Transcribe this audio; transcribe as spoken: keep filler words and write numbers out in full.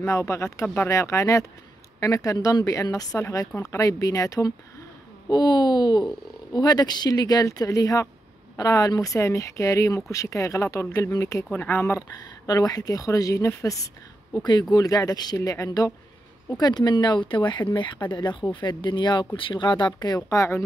وباغا تكبر ليها القناة. أنا كنظن بان الصلح غيكون قريب بيناتهم، و... وهذاك الشيء اللي قالت عليها راه المسامح كريم، وكلشي كيغلط، والقلب ملي كيكون عامر راه الواحد كيخرج ينفس وكيقول كاع داكشي اللي عنده. وكنتمناو حتى واحد ما يحقد على خوه في الدنيا، وكلشي الغضب كيوقع.